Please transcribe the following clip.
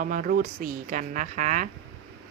มารูดสีกันนะคะ